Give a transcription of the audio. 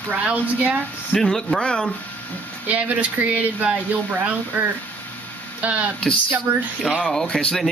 Brown's gas. Didn't look brown. Yeah, but it was created by Yull Brown, or discovered. Oh, okay. So they